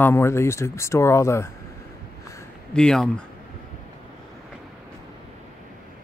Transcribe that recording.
Where they used to store all the